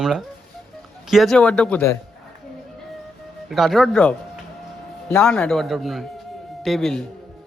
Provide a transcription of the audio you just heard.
আমরা কি আছে? ওয়ার্ডরোব কোথায়? কাঠের ওয়ার্ডরোব? না না, এটা ওয়ার্ডরোব নয়, টেবিল।